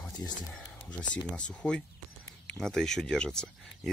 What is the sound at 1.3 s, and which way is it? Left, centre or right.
Speech, centre.